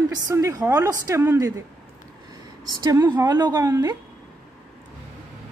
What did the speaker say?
అనిపిస్తుంది. Hollow stem ఉంది, ఇది స్టెమ్ హాలోగా ఉంది.